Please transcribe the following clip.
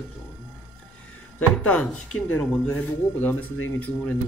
자, 일단 시킨 대로 먼저 해보고 그 다음에 선생님이 주문했는.